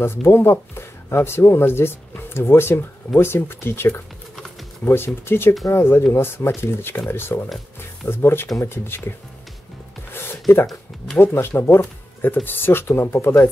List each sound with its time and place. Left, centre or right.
0.0 s speech: left
7.4 s music: centre
8.1 s speech: left
11.3 s speech: left